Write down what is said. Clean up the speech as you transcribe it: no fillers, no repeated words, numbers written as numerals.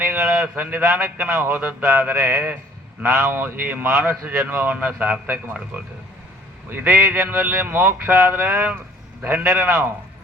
ಸನ್ನಿಧಾನಕ್ಕೆ ನಾವು ಹೋದದ್ದಾದರೆ ನಾವು ಈ ಮಾನುಷ ಜನ್ಮವನ್ನು ಸಾರ್ಥಕ ಮಾಡ್ಕೊಳ್ತೇವೆ. ಇದೇ ಜನ್ಮದಲ್ಲಿ ಮೋಕ್ಷ ಆದ್ರೆ ಧನ್ಯರು ನಾವು.